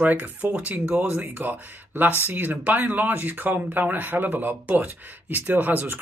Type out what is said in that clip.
Striker, 14 goals that he got last season, and by and large he's calmed down a hell of a lot, but he still has those